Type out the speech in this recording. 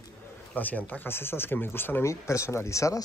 Las llantacas esas que me gustan a mí, personalizadas.